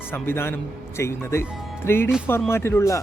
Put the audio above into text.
സംവിധാനം ചെയ്യുന്നത്. 3D ഫോർമാറ്റിലുള്ള